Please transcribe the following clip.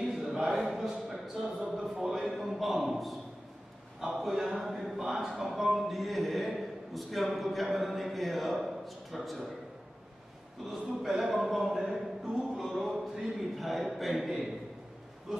Write the structures of the following compounds. आपको यहाँ पे 5 कंपाउंड दिए हैं, उसके हमको क्या बनाने के हैं स्ट्रक्चर। तो दोस्तों पहला कंपाउंड है 2 chloro 3 methyl pentane.